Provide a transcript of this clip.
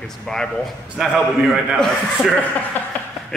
It's Bible. It's not helping me right now, that's for sure.